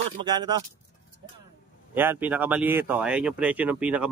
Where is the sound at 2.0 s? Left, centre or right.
Centre.